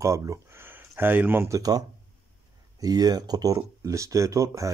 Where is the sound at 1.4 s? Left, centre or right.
Right.